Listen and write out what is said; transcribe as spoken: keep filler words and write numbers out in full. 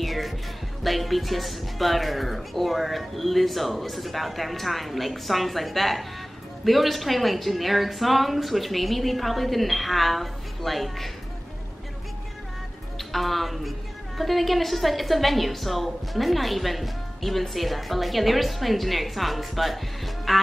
Like B T S's Butter or Lizzo's It's About Damn Time, like songs like that. They were just playing like generic songs, which maybe they probably didn't have like, um, but then again, it's just like, it's a venue, so let me not even, even say that. But like, yeah, they were just playing generic songs, but I